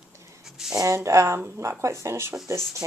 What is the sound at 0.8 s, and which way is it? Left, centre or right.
Speech, right.